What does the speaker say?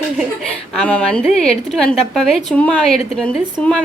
அவன் வந்து எடுத்துகிட்டு வந்தப்பவே சும்மா எடுத்துகிட்டு வந்து சும்மா.